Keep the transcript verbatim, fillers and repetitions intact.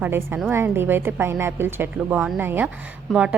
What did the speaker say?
పడేసాను. And ఇవైతే pineapple చెట్లు బాగున్నాయా? వాటర్.